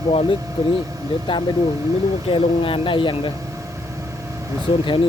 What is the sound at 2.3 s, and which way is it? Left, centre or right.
Speech, left.